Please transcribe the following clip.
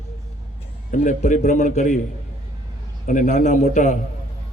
એમણે પરિભ્રમણ કરી અને નાના મોટા.